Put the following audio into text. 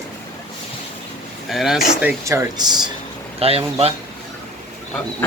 Ayan ang steak charts. Kaya mo ba?